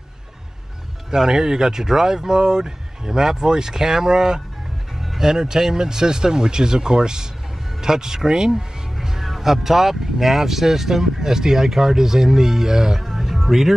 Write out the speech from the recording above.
Down here you got your drive mode, your map voice camera, entertainment system, which is of course touchscreen. Up top, nav system, SDI card is in the reader.